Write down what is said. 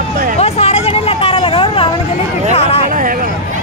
और सारे जने लकारा लगाओ, रावण के लिए पिट्ठा आ रहा है।